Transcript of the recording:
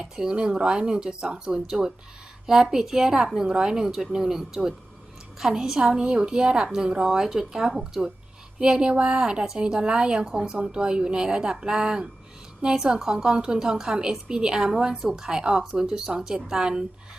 ถึง 101.20 จุด และปิดที่ระดับ 101.11 จุด ขณะที่เช้านี้อยู่ที่ระดับ 100.96 จุด เรียกได้ว่าดัชนีดอลลาร์ยังคงทรงตัวอยู่ในระดับล่าง ในส่วนของกองทุนทองคำ SPDR เมื่อวันศุกร์ขายออก 0.27 ตัน